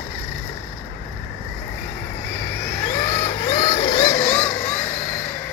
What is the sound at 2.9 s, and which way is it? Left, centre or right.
Vehicle, centre.